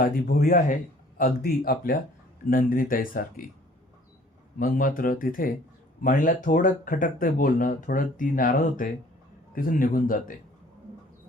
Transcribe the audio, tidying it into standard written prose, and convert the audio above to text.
आधी भोळी आहे, अगदी आपल्या नंदिनीताईसारखी. मग मात्र तिथे माणीला थोडं खटकतंय बोलणं, थोडं ती नाराज होते, तिथून निघून जाते.